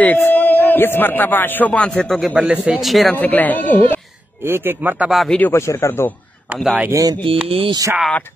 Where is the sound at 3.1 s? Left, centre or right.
Left.